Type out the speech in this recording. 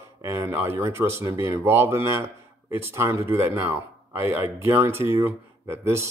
and you're interested in being involved in that, it's time to do that now. I guarantee you that this